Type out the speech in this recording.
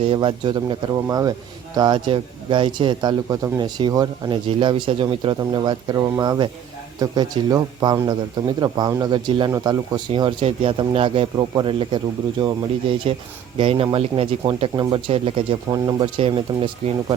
એ વાત જો તમને કરવામાં આવે તો આ જે ગાય છે, તાલુકો તમને શિહોર અને જિલ્લા વિશે જો મિત્રો તમને વાત કરવામાં આવે તો કે જિલ્લો ભાવનગર. તો મિત્રો, ભાવનગર જિલ્લાનો તાલુકો સિહોર છે, ત્યાં તમને આ ગાય પ્રોપર એટલે કે રૂબરૂ જોવા મળી જાય છે. ગાયના માલિકના જે કોન્ટેક્ટ નંબર છે, એટલે કે જે ફોન નંબર છે, એ મેં તમને સ્ક્રીન ઉપર.